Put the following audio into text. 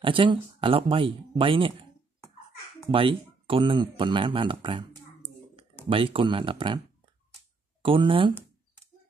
អញ្ចឹងឥឡូវ3 3នេះ3គុណនឹងប៉ុន្មានបាន15 3គុណបាន15គុណនឹង។